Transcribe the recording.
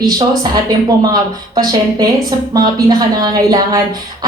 Sa ating pong mga pasyente, sa mga pinaka nangangailangan.